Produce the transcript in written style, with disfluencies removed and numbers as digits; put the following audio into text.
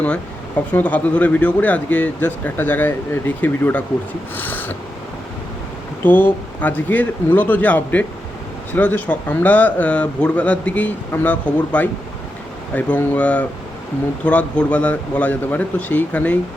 নয়, সবসময় তো হাতে ধরে ভিডিও করি, আজকে জাস্ট একটা জায়গায় রেখে ভিডিওটা করছি। তো আজকের মূলত যে আপডেট সেটা হচ্ছে আমরা ভোরবেলার দিকেই আমরা খবর পাই এবং মধ্যরাত ভোরবেলা বলা যেতে পারে। তো সেইখানেই।